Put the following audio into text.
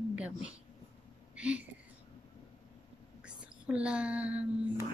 Gabi. Gusto ko lang.